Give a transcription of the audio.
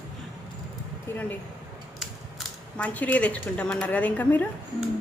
తినండి. మంచూరియా తెచ్చుకుంటామన్నారు కదా ఇంకా మీరు.